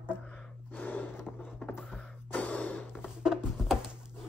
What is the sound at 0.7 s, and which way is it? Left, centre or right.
Gasp, left.